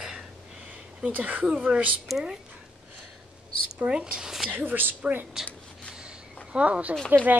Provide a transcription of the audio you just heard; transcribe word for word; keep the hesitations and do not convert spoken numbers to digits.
I mean, it's a Hoover Spirit. Sprint? It's a Hoover Sprint. Well, looks like a good.